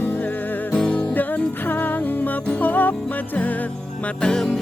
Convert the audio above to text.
อ เดินทางมาพบมาเจอ มาเติม